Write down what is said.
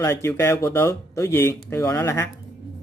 Là chiều cao của tứ diện thì gọi nó là h.